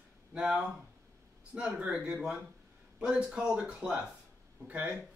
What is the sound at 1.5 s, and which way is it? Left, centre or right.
A man's voice, centre.